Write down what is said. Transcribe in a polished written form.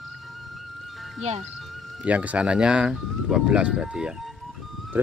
Ya. Yang kesananya 12 berarti ya. Terus.